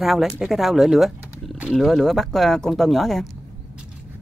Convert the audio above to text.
Thao lấy cái thao lửa lửa lửa lửa bắt con tôm nhỏ ra.